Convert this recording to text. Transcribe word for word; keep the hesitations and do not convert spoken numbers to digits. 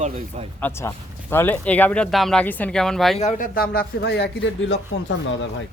পারবে ভাই। আচ্ছা, তাহলে এই গাভিটার দাম রাখিছেন কেমন ভাই? এই গাভিটার দাম রাখছি ভাই একই রেট দুই লক্ষ পঞ্চান্ন হাজার ভাই।